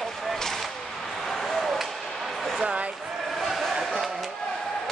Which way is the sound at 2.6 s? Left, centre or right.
Right.